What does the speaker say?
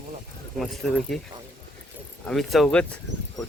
मस्तपैकी आम्ही चौघच.